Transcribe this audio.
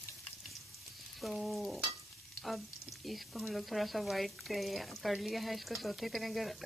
सो अब इसको हम लोग थोड़ा सा वाइट कर लिया है, इसको सौते करेंगे।